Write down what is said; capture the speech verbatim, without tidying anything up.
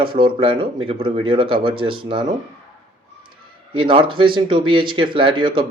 Floor plan మీకు ఇప్పుడు వీడియోలో కవర్ చేస్తున్నాను. ఈ north facing two B H K flat యొక్క.